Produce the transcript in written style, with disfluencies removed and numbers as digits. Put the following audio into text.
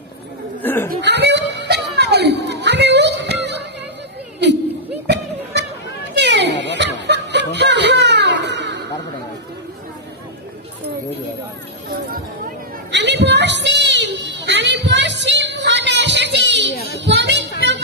আমি উত্তর, আমি উত্তর। আমি পশ্চিম হতে এসেছি পবিত্র।